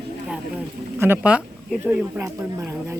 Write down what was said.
Proper. Ano pa? Ito yung proper barangay.